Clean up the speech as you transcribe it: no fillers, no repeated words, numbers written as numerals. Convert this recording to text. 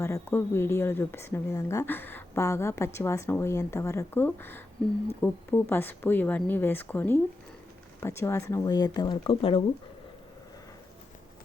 వరకు వీడియోలో చూపిస్తున్న విధంగా బాగా పచ్చివాసన పోయేంత వరకు ఉప్పు, పసుపు ఇవన్నీ వేసుకొని పచ్చివాసన పోయేంత వరకు మనము.